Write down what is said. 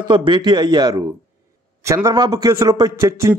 భేటీ అయ్యారు. చంద్రబాబు కేసులపై చర్చించి.